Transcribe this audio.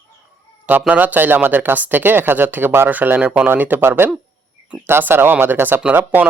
তো আপনারা চাইলে আমাদের কাছ থেকে 1000 থেকে 1200 লাইনের পোনা নিতে পারবেন। তাছাড়াও আমাদের কাছে আপনারা পোনা